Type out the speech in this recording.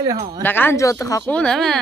Rov qab ntsuas qhov qub ntawd mas.